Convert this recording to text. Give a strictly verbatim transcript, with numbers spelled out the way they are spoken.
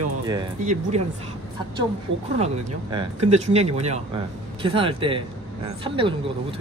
예. 이게 물이 한 사 점 오 크로나거든요. 예. 근데 중요한 게 뭐냐? 예. 계산할 때 예. 삼백 원 정도가 너무.